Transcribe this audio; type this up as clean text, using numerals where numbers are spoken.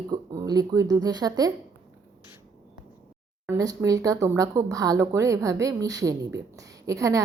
Liquid দুধের সাথে condensed মিল্কটা তোমরা খুব ভালো করে এভাবে মিশিয়ে নিবে। এখানে।